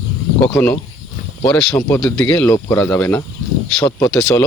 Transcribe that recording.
কখনো পরের সম্পদের দিকে লোভ করা যাবে না। সৎ পথে চলো।